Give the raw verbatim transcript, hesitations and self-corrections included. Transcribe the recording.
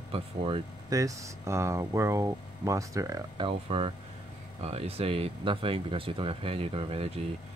But for this uh, World Master Alpha, uh, it's a nothing because you don't have hand, you don't have energy.